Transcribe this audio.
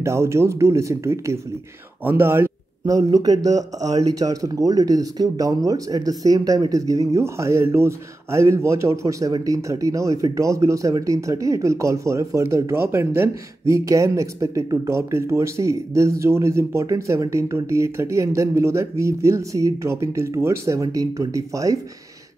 Dow Jones. Do listen to it carefully. On the hourly, now look at the hourly charts on gold. It is skewed downwards. At the same time, it is giving you higher lows. I will watch out for 1730 now. If it drops below 1730, it will call for a further drop, and then we can expect it to drop till towards C. This zone is important, 1728.30, and then below that we will see it dropping till towards 1725.